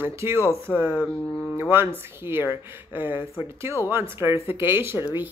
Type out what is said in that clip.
Two of Wands here. For the Two of Wands clarification, we